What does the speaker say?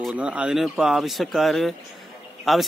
പോകുന്നത്. അതിനിപ്പോൾ ആവശ്യക്കാർ.